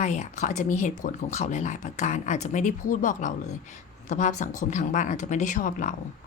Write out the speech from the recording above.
อ่ะเขาอาจจะมีเหตุผลของเขาหลาย ๆ ประการ อาจจะไม่ได้พูดบอกเราเลย สภาพสังคมทางบ้านอาจจะไม่ได้ชอบเรา